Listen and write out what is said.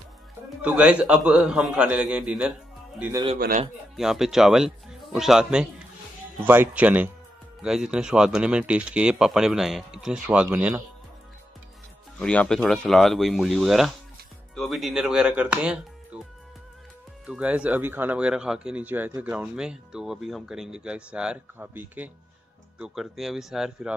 तो गाइस अब हम खाने लगे हैं डिनर। डिनर में बना है यहाँ पे चावल और साथ में वाइट चने। गाइस इतने स्वाद बने, मैंने टेस्ट किए, ये पापा ने बनाए हैं, इतने स्वाद बने हैं ना। और यहाँ पे थोड़ा सलाद, वही मूली वगैरह। तो अभी डिनर वगैरह करते हैं। तो गाइस अभी खाना वगैरह खा के नीचे आए थे ग्राउंड में, तो अभी हम करेंगे गाइस सैर खा पी के। तो करते हैं अभी सैर, फिर।